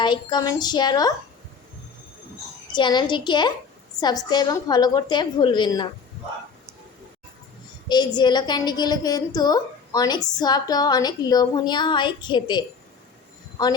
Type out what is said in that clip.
Like, comment, share ও চ্যানেলটিকে subscribe এবং follow করতে ভুলবেন না। এই জেলো ক্যান্ডিগুলো কিন্তু অনেক সফট ও অনেক লোভনীয় হয় খেতে। অনেক।